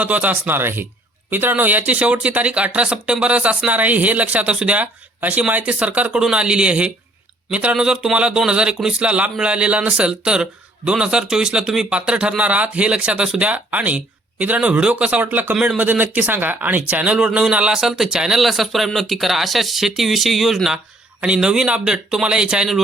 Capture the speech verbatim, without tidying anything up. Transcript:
महत्त्वाचा असणार आहे. मित्रांनो, याची शेवटची तारीख अठरा सप्टेंबरच असणार आहे, हे लक्षात असू द्या, अशी माहिती सरकारकडून आलेली आहे. मित्रांनो, जर तुम्हाला दोन हजार एकोणीसला लाभ मिळालेला नसेल तर दोन हजार चोवीसला तुम्ही पात्र ठरणार आहात, हे लक्षात असू द्या. आणि मित्रांनो, व्हिडिओ कसा वाटला कमेंटमध्ये नक्की सांगा आणि चॅनलवर नवीन आला असाल तर चॅनलला सबस्क्राईब नक्की करा. अशा शेतीविषयी योजना आणि नवीन अपडेट तुम्हाला या चॅनलवर.